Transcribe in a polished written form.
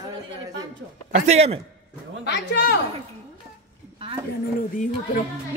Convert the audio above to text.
Castígame. ¡Pancho! Ya no lo dijo, pero...